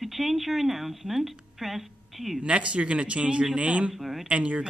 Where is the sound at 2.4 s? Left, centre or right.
Right.